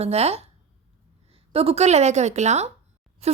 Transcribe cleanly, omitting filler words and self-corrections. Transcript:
இப்போ குக்கரில் வேக வைக்கலாம்.